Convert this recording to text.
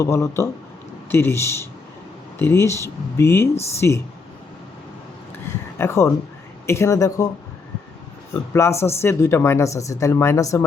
বলো তো? 30, 30 BC। এখন এখানে দেখো প্লাস আছে, দুইটা মাইনাস আছে, তাহলে মাইনাসে।